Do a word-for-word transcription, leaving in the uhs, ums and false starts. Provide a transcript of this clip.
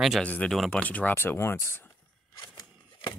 Franchises, they're doing a bunch of drops at once.